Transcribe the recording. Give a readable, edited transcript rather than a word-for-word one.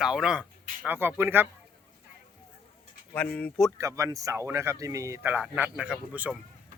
สาร์เนาะเอาขอบคุณครับ วันพุธกับวันเสาร์นะครับ ที่มีตลาดนัดนะครับ คุณผู้ชม